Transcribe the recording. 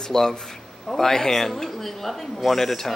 Love, by hand, lovingly. One at a time.